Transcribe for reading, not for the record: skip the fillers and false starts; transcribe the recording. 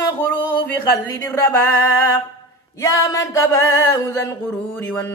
خروف خلد الرباح يا من كفاه ذا الغرور.